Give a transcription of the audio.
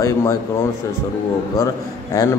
Micron से शुरू होकर एन।